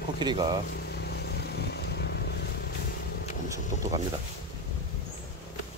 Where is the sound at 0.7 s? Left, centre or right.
Left.